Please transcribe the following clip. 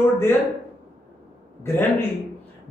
Their granary.